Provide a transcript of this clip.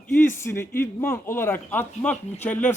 İyisini idman olarak atmak mükellef.